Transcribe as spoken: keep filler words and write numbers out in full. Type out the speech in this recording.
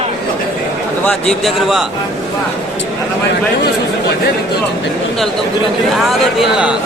అటు వా, జీప్ దగ్గర వా. యాదో తీయాల.